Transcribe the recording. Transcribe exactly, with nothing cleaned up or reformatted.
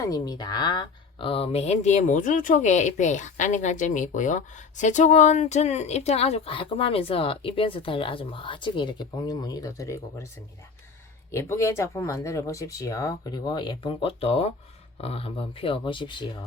입니다. 어, 메헨디의 모주촉에 잎에 약간의 갈점이 있고요. 세촉은 전 입장 아주 깔끔하면서 입변 스타일 아주 멋지게 이렇게 복류 무늬도 드리고 그렇습니다. 예쁘게 작품 만들어 보십시오. 그리고 예쁜 꽃도 어, 한번 피워 보십시오.